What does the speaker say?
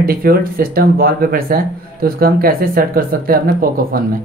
Default system wallpapers हैं तो उसको हम कैसे सेट कर सकते हैं अपने पोको फ़ोन में।